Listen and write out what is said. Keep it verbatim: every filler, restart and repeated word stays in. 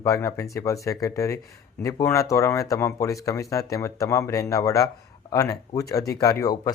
વિભાગના principal secretary નિપુર્ણા Torvane, તમામ police commissioner તેમજ તમામ રેન્જના વડા અને ઉચ્ચ અધિકારીઓ ઉપસ્થિત.